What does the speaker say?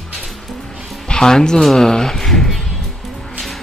盘子。